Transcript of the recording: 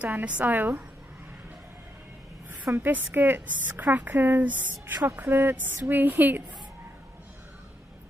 Down this aisle, from biscuits, crackers, chocolate, sweets.